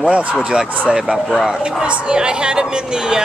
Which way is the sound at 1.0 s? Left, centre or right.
Centre.